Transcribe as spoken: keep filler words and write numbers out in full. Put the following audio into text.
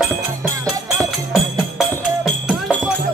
நானும்.